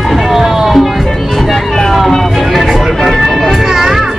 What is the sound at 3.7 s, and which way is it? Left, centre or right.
Music, centre.